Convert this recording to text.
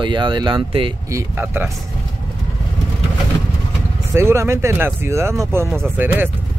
Y adelante y atrás. Seguramente en la ciudad no podemos hacer esto.